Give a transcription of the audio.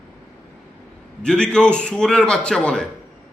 যদি কেউ শুয়োরের বাচ্চা বলে,